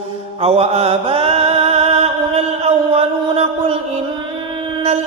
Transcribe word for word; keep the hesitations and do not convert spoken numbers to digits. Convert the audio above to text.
أو آباؤنا الأولون. قل إن.